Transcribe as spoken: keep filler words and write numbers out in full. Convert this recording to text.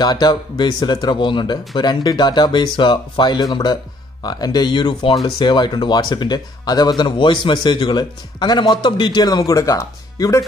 Data ബേസിൽ എത്ര പോകുന്നുണ്ട്. അപ്പോൾ രണ്ട് data base file നമ്മുടെ എന്റെ ഈ ഒരു ഫോണിൽ സേവ് ആയിട്ടുണ്ട് വാട്സപ്പിന്റെ. അതേപോലെ തന്നെ വോയിസ് മെസ്സേജുകൾ, അങ്ങനെ മൊത്തം ഡീറ്റെയിൽ നമുക്കിവിടെ കാണാം. ഇവിടെ.